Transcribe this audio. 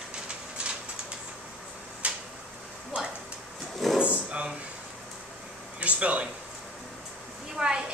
What? It's, your spelling. V-Y.